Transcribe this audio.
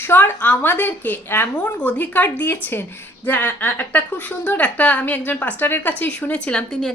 ঈশ্বর আমাদেরকে এমন অধিকার দিয়েছেন যে একটা খুব সুন্দর একটা, আমি একজন পাস্টারের কাছেই শুনেছিলাম, তিনি।